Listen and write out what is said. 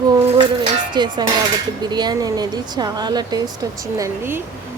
గోంగూర వేసి చేసాం కాబట్టి బిర్యానీ అనేది చాలా టేస్ట్ వచ్చిందండి.